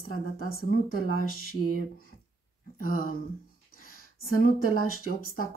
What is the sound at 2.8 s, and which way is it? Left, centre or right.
Speech, left.